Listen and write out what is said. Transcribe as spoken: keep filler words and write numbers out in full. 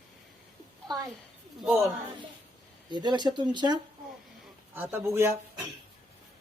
Ball. Ball. येते लक्षात तुमच्या? आता बघूया.